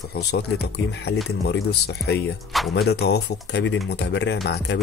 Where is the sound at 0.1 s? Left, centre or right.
Left.